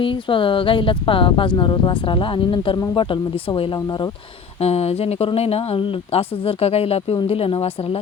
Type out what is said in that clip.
गाईलाच पाजणार आहोत वासराला आणि नंतर मग बॉटलमध्ये सवय लावणार आहोत, जेणेकरून आहे ना असं जर का गाईला पिऊन दिलं ना वासराला.